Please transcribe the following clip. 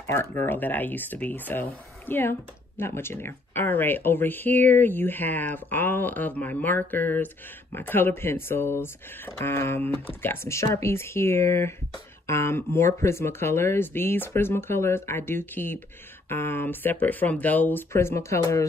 Art girl that I used to be. So yeah, not much in there. All right, over here you have all of my markers, my color pencils. Got some Sharpies here, more Prismacolors. These Prismacolors I do keep separate from those Prismacolors.